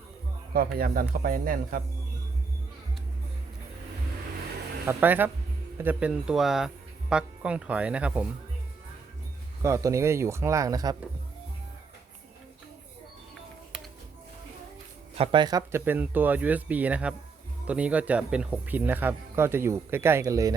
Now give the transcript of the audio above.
ก็พยายามดันเข้าไปแน่นครับ ถัดไปครับก็จะเป็นตัวปลั๊กกล้องถอยนะครับผม ก็ตัวนี้ก็จะอยู่ข้างล่างนะครับ ถัดไปครับจะเป็นตัว USB นะครับ ตัวนี้ก็จะเป็น 6 พินนะครับ ก็จะอยู่ใกล้ๆกันเลย